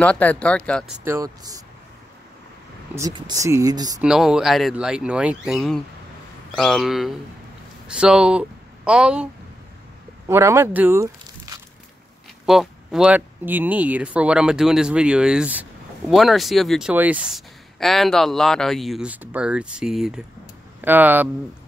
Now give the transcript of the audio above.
Not that dark out still. It's, as you can see, just no added light, no anything. So all what I'm gonna do, well, what you need for what I'm gonna do in this video is one RC of your choice and a lot of used bird seed.